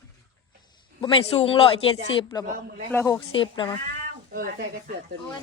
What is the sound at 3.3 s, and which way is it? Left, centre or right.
Speech, left.